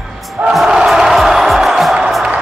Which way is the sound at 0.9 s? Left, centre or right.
Centre.